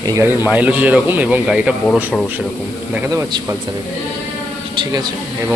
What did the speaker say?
এই গাড়ির মাইলেজ যেরকম এবং গাড়িটা বড় সড়ো সেরকম দেখাতে পাচ্ছি পালসারের, ঠিক আছে। এবং